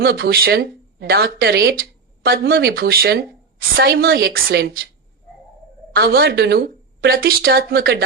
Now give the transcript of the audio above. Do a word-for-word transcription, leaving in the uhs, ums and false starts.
Padma Bhushan, doctorate, Padma Vibhushan, SIIMA excellent అవార్డును ప్రతిష్టాత్మక.